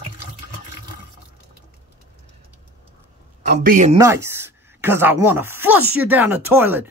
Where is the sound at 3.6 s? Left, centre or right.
Right.